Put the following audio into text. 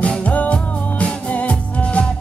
Loneliness like.